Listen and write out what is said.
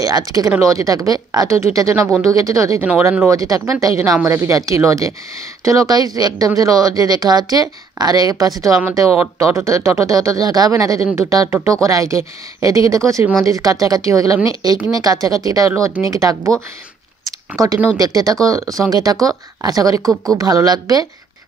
আজকে কেন লজে থাকবে। আর তো দু চারজন বন্ধু গেছে তো, সেই জন্য ওরা লজে থাকবেন, তাই জন্য আমরা भी যাচ্ছি লজে। চলো গাইস, একদম সে লজে দেখা আছে। আর এর পাশে তো আমাদের টোটোতে অত জায়গা হবে না, তাই জন্য দুটা টোটো করা হয়েছে। এদিকে দেখো শ্রীমন্দির কাছাকাছি হয়ে গেলাম নি, এইখানে কাছাকাছি একটা লজ নিয়ে থাকবো। কন্টিনিউ দেখতে থাকো, সঙ্গে থাকো, আশা করি খুব খুব ভালো লাগবে।